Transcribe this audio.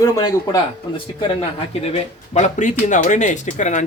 ಇವರ ಮನೆಗೂ ಕೂಡ ಒಂದು ಸ್ಟಿಕ್ಕರ್ ಅನ್ನ ಹಾಕಿದ್ದೇವೆ. ಬಹಳ ಪ್ರೀತಿಯಿಂದ ಅವರೇನೆ ಸ್ಟಿಕ್ಕರ್ ಅನ್ನ.